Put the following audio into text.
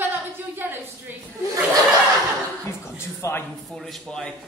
Wear that with your yellow streak. You've gone too far, you foolish boy.